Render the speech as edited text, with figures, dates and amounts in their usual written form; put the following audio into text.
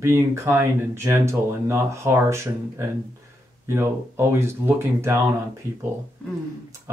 Being kind and gentle and not harsh and always looking down on people.